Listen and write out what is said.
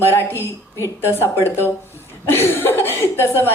मराठी भेटतं सापडतं तसं.